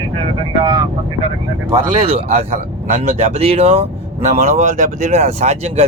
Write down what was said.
విధంగా అసభ్యకరంగా పర్లేదు, అసలు నన్ను దెబ్బతీయడం, నా మనోభావాలు దెబ్బతీయడం అది సాధ్యం కాదు.